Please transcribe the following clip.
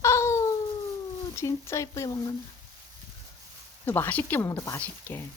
아우, 진짜 이쁘게 먹는다. 맛있게 먹는다, 맛있게.